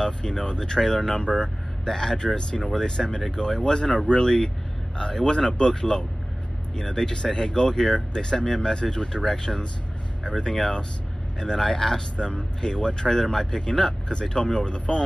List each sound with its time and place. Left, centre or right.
0.0 s speech: left
12.2 s speech: left